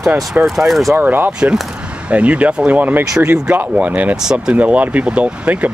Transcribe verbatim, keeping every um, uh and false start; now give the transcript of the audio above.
Sometimes spare tires are an option, and you definitely want to make sure you've got one, and it's something that a lot of people don't think about.